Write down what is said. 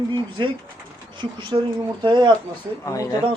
Büyük zevk şu kuşların yumurtaya yatması. Aynen. Yumurtadan.